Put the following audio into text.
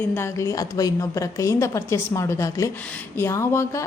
ಆಗಲಿ ಅಥವಾ ಇನ್ನೊಬ್ಬರ ಕೈಯಿಂದ ಪರ್ಚೇಸ್ ಮಾಡೋದಾಗಲಿ, ಯಾವಾಗ.